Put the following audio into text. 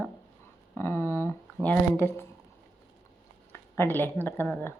ഞാനതിന്റെ കണ്ടില്ലേ നടക്കുന്നത്.